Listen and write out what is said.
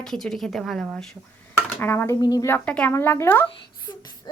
খিচুড়ি খেতে ভালোবাসো। আর আমাদের মিনি ব্লগটা কেমন লাগলো?